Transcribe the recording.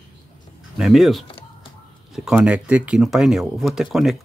Não é mesmo? Você conecta aqui no painel. Eu vou até conectar.